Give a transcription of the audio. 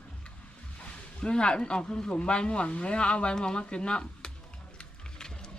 รสชาติมันออกส้มๆใบม่วงเลยเอาใบม่วงมากินเนาะ